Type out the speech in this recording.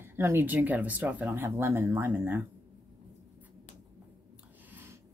I don't need to drink out of a straw if I don't have lemon and lime in there.